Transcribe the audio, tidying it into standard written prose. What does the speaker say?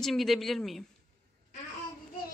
Gidebilir miyim?